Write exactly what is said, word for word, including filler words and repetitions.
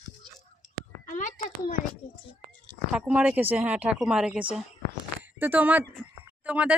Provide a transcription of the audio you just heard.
আমার ঠাকুমা রেখেছে। ঠাকুমা রেখেছে, হ্যাঁ ঠাকুমা রেখেছে। তো তোমার তোমাদের।